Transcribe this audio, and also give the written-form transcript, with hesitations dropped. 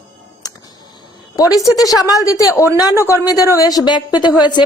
পরিস্থিতি সামাল দিতে অন্যান্য কর্মীদেরও বেশ ব্যাগ পেতে হয়েছে।